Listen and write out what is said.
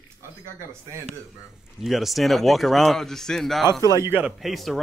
I think I gotta stand up, bro. You gotta stand up, walk around. I was just sitting down. I feel like you gotta pace around.